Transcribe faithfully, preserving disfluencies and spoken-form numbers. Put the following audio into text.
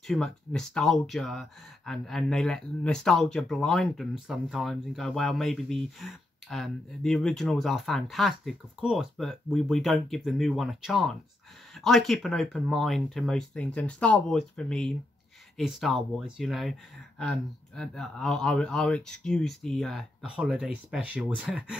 too much nostalgia, and, and they let nostalgia blind them sometimes and go, well, maybe the um, the originals are fantastic, of course, but we, we don't give the new one a chance. I keep an open mind to most things, and Star Wars for me is Star Wars, you know. Um, I'll, I'll, I'll excuse the, uh, the holiday specials.